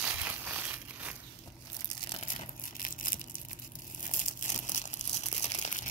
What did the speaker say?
(no speech)